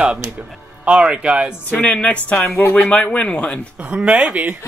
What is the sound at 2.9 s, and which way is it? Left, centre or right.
Speech, centre.